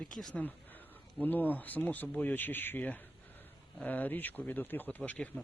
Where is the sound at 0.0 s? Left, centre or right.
Centre.